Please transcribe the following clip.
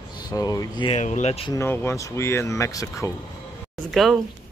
So yeah, we'll let you know once we in Mexico. Let's go.